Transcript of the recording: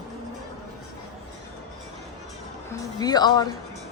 VR.